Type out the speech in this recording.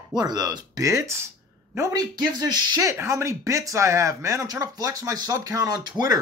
What are those, bits? Nobody gives a shit how many bits I have, man. I'm trying to flex my sub count on Twitter.